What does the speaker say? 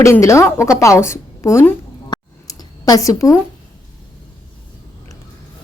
ఇప్పుడు ఇందులో ఒక పావు స్పూన్ పసుపు,